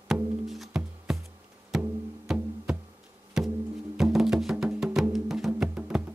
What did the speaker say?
(no speech)